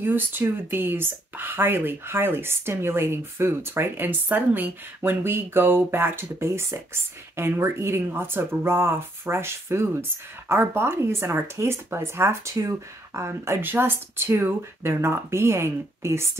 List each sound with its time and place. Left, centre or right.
0.0 s speech: right